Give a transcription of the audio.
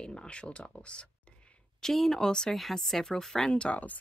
Marshall dolls. Jean also has several friend dolls.